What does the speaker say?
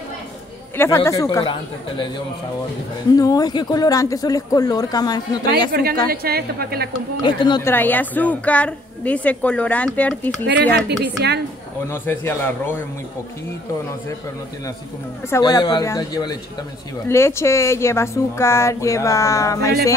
Le falta azúcar. El colorante te le dio un sabor diferente. No, es que colorante solo es color, cama. No trae azúcar. ¿Por qué no le echa esto para que la componga? Esto no trae azúcar. Dice colorante artificial. Pero es artificial. O no sé si al arroz es muy poquito, no sé, pero no tiene así como... Sabor ya lleva leche también, sí va. Leche, lleva azúcar, lleva maicena.